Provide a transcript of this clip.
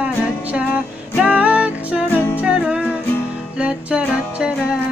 La cha la cha ra cha ra la cha ra cha ra.